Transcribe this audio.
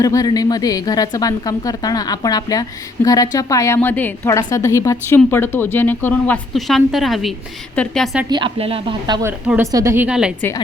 घरभरणीमध्ये घराचं बांधकाम करताना आपण आपल्या घराच्या पायामध्ये थोडासा दहीभात शिंपडतो, जेणेकरून वास्तू शांत राहावी. तर त्यासाठी आपल्याला भातावर थोडंसं दही घालायचे.